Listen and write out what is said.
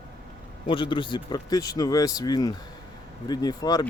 Отже, друзі, практично весь він в рідній фарбі.